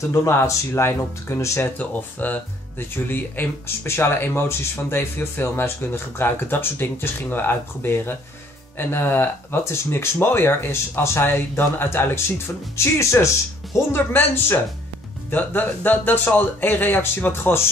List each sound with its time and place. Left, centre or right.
0.1 s speech: left
1.8 s speech: left